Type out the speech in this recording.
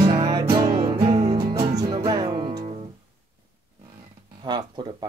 I don't mean nosing around. Half put it back.